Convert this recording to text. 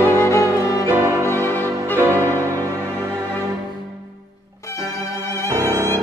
(no speech)